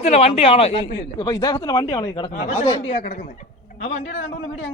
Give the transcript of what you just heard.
വണ്ടിയാണോ ഇപ്പൊ ഇദ്ദേഹത്തിന്റെ വണ്ടിയാണോ ഈ കിടക്കുന്നത്? വണ്ടിയാ കിടക്കുന്നത്. ആ വണ്ടിയുടെ രണ്ടു മൂന്ന് വീഡിയോ.